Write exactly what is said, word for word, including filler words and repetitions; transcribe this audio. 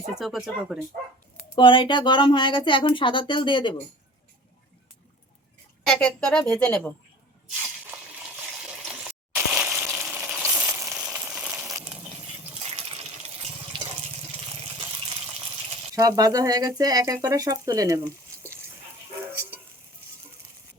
চৌকো চৌকো করে। কড়াইটা গরম হয়ে গেছে, এখন সাদা তেল দিয়ে দেব। এক এক করে ভেজে নেব। সব ভাজা হয়ে গেছে, এক এক করে সব তুলে নেব।